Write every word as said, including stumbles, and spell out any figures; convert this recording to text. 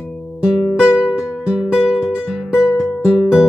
(no speech)